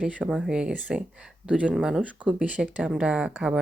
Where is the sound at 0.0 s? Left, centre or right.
Right.